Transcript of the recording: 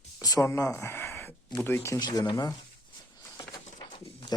Sonra bu da ikinci deneme.